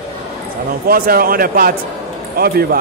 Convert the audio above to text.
It's an unforced error on the part of Eva.